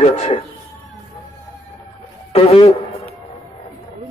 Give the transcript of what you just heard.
যাচ্ছে। তবু।